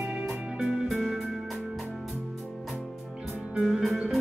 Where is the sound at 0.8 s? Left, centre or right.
Centre.